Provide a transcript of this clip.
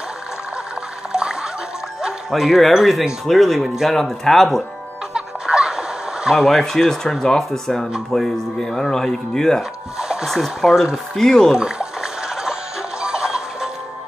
Oh, you hear everything clearly when you got it on the tablet. My wife, she just turns off the sound and plays the game. I don't know how you can do that. This is part of the feel of it.